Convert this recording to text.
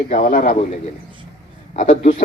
गावाला राबवल्या गेल्या. आता दुसरं.